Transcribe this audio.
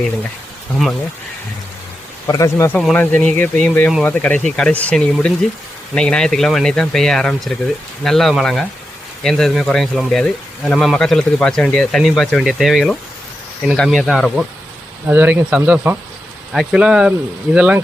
பெய்யுதுங்க. ஆமாங்க, புரட்டாசி மாதம் மூணாம் சனிக்கு பெய்யும் பெய்யும் பார்த்து கடைசி கடைசி சனிக்கு முடிஞ்சு இன்றைக்கி ஞாயிற்றுக்கிழமை அன்றைக்கி தான் பெய்ய ஆரம்பிச்சிருக்குது. நல்ல மழைங்க, எந்த இதுவுமே குறையும் சொல்ல முடியாது. நம்ம மக்காச்சோளத்துக்கு பாய்ச்ச வேண்டிய தண்ணி பாய்ச்ச வேண்டிய தேவைகளும் இன்னும் கம்மியாக தான் இருக்கும். அது வரைக்கும் சந்தோஷம். ஆக்சுவலாக இதெல்லாம்.